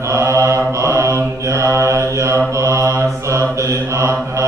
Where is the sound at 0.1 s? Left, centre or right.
Right.